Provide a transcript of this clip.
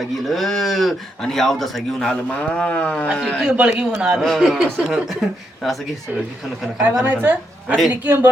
गेलं आणि हे अवदासा घेऊन आलं माय. असली केंबळ घेऊन आलं. हा, असं असं घे सगळं घे, खन खन. काय म्हणायचं? असली केंबळ.